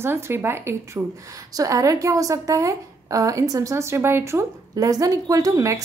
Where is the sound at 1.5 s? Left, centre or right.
Right.